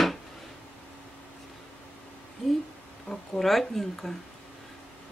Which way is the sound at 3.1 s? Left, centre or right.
Left.